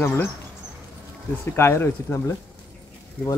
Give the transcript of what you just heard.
നമ്മൾ ജസ്റ്റ് കയർ വെച്ചിട്ട് നമ്മൾ ഇതുപോലെ.